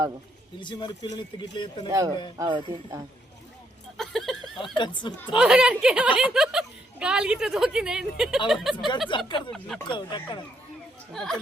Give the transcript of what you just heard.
పిలిచి మరి పిల్లని గిట్ల చేస్తాను. పొలగానికి ఏమైందో? గాలి గిట్ట సోకింది. అక్కడ లుక్ అక్కడ.